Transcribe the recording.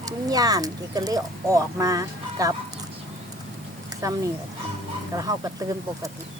มันย้าน เกก็เลยออกมากลับ ส่ำนี้แหละ แล้วเฮาก็ตื่นปกติ